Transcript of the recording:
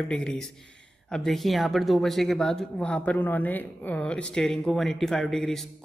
Degrees. अब देखिए यहाँ पर 2 बजे के बाद वहाँ पर उन्होंने स्टीयरिंग को 185 डिग्रीज।